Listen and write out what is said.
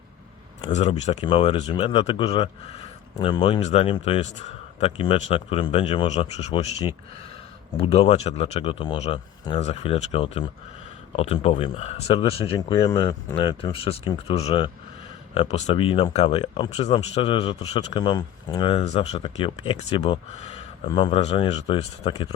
Zrobić takie małe resume, dlatego że moim zdaniem to jest taki mecz, na którym będzie można w przyszłości budować, a dlaczego, to może za chwileczkę o tym powiem. Serdecznie dziękujemy tym wszystkim, którzy postawili nam kawę. Ja wam przyznam szczerze, że troszeczkę mam zawsze takie obiekcje, bo mam wrażenie, że to jest takie